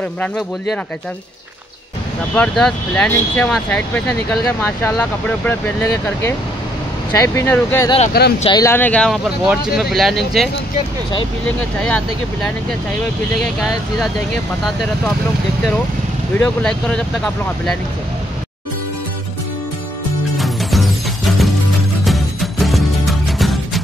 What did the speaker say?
इमरान भाई बोल दिया ना कैसा भी ज़बरदस्त प्लानिंग से वहाँ साइड पे से निकल गए माशाल्लाह, कपड़े वपड़े पहन लेके करके चाय पीने रुके इधर। अकरम चाय लाने गया वहाँ पर बहुत में प्लानिंग से चाय पी लेंगे, चाय आते की प्लानिंग से चाय वाई पी लेंगे, क्या है सीधा जाएंगे, बताते रहते आप लोग देखते रहो। वीडियो को लाइक करो जब तक आप लोग प्लानिंग से।